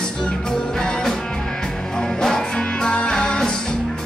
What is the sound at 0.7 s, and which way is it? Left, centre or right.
Music, centre.